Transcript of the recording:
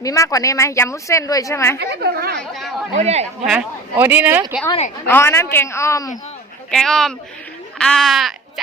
มีมากกว่านี้ไหมยำวุ้นเส้นด้วยใช่ไหม ฮะโอ้ดีนะ แกอ้อน อ๋ออันนั้นแกงอ่อม แกงอ่อม